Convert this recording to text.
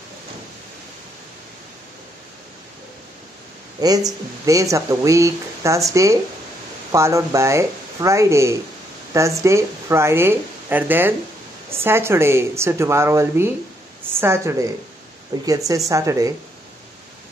It's days of the week, Thursday followed by Friday, Thursday, Friday, and then Saturday. So tomorrow will be Saturday. You can say Saturday.